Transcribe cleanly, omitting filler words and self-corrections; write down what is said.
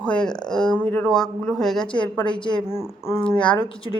Mirror ওয়ার্কগুলো হয়ে গেছে। এরপর এই যে আরও কিছু।